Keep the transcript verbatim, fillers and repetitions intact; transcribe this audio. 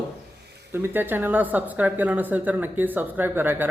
तुम्ही त्या चॅनलला सबस्क्राईब केलं नसेल तर नक्की सबस्क्राईब करा, कारण.